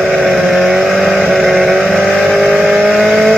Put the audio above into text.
(no speech)